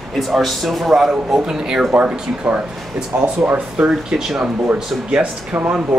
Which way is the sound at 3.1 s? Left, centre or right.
Right.